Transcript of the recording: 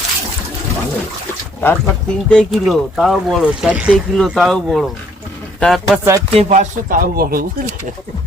তারপর 3টে কিলো তাও বড়, 4টে কিলো তাও বড়, তারপর 4টে 500 তাও বড়, বুঝলে?